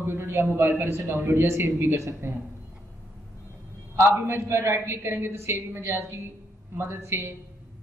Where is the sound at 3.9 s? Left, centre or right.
Right.